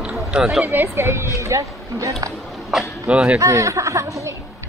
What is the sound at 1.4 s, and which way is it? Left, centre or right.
Speech, right.